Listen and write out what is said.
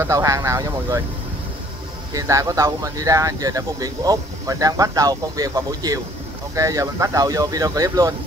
Tàu hàng nào nha mọi người. Hiện tại có tàu của mình đi đang hành trình ở vùng biển của Úc. Mình đang bắt đầu công việc vào buổi chiều. Ok, giờ mình bắt đầu vô video clip luôn.